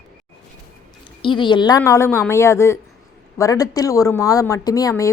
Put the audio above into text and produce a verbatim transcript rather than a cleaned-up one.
இது எல்லா நாளும் அமையாது. வருடத்தில் ஒரு மாதம் மட்டுமே அமைய.